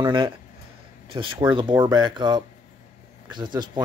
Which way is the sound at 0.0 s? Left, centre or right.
Centre.